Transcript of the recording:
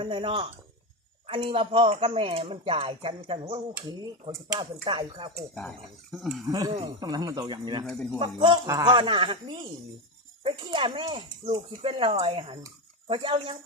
มันน้อยๆ อันนี้ว่าพ่อกับแม่มันจ่ายฉัน ฉันหัวหูขี้ ข้อยสิพาเพิ่นตายอยู่คาคุก ตาย ตรงนั้นมันตกอย่างนี้นะ เป็นห่วง บักพกพ่อหน้าหักนี่ ไปเคลียร์แม่ ลูกสิเป็นรอยหั่น ข้อยจะเอาหยัง